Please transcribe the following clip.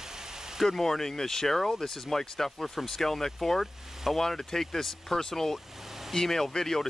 Good morning, Miss Cheryl. This is Mike Steffler from Skalnek Ford. I wanted to take this personal email video to